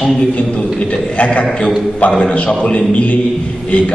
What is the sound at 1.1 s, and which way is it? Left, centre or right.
Speech, left.